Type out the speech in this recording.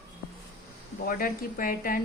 Border की pattern.